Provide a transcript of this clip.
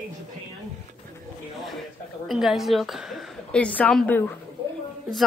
And guys, look, it's Zombu.